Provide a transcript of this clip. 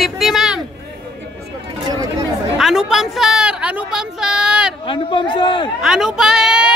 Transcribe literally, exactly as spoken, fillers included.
Deepti ma'am, Anupam sir, Anupam sir, Anupam sir, Anupam.